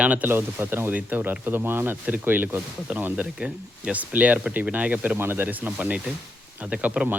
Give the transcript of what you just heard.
தியானத்தில் வந்து பார்த்தோன்னா உதித்த ஒரு அற்புதமான திருக்கோயிலுக்கு வந்து பார்த்தோன்னா வந்திருக்கு. எஸ், பிள்ளையார்பட்டி விநாயகர் பெருமானை தரிசனம் பண்ணிவிட்டு அதுக்கப்புறம்.